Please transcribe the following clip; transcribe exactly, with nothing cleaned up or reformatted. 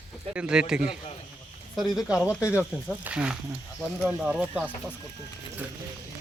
ಏನು rating? Sir, ಇದಕ್ಕೆ ಅರವತ್ತೈದು ಹೇಳ್ತೀನಿ ಸರ್. ಹಾಂ ಹಾಂ. ಒಂದು ಒಂದು ಅರವತ್ತು ಆಸ್ಪಾಸ್ ಕೊಡ್ತೀವಿ.